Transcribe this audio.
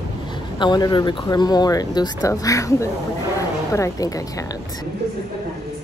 I wanted to record more and do stuff around it, but I think I can't.